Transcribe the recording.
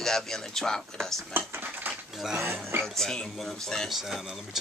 Gotta be on the track with us, man. You know what I mean? The whole team, you know what I'm saying? Sound. Now, let me.